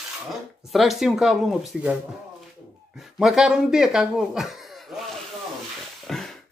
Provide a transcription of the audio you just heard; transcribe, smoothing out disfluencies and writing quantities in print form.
Îți trag și ție un cablu, mă, peste gard. Măcar un bec acolo.